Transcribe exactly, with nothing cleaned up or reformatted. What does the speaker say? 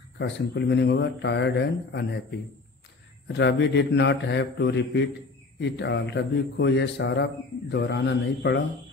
का simple meaning होगा tired and unhappy. Ravi did not have to repeat it all. Ravi को यह सारा दोहराना नहीं पड़ा।